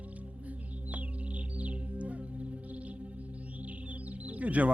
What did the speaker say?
Gece.